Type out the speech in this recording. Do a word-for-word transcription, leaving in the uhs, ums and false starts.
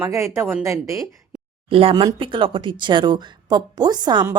అయితే ఉందండి. Lemon pickle ఒకటి ఇచ్చారు. పప్పు, సాంబార్.